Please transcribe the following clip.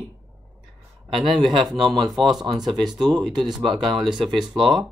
And then we have normal force on surface 2, itu disebabkan oleh surface floor.